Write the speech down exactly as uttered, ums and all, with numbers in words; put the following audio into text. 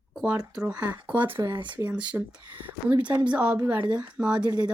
Quattro. Ha, Quattro yani, yanlışım. Bunu bir tane bize abi verdi. Nadir dedi.